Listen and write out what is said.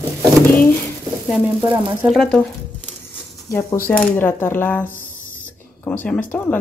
Y también para más al rato ya puse a hidratar las, ¿cómo se llama esto? Las